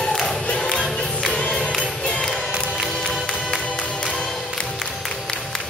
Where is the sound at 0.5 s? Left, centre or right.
Centre.